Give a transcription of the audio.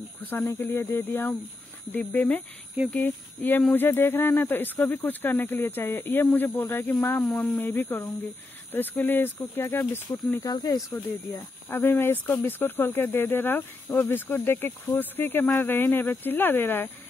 घुसाने के लिए दे दिया हूँ डिब्बे में, क्योंकि ये मुझे देख रहा है ना तो इसको भी कुछ करने के लिए चाहिए। ये मुझे बोल रहा है कि माँ मैं भी करूँगी, तो इसके लिए इसको क्या क्या बिस्कुट निकाल के इसको दे दिया। अभी मैं इसको बिस्कुट खोल के दे दे रहा हूँ। वो बिस्कुट देख के खुशी के मारे रही नहीं, चिल्ला दे रहा है।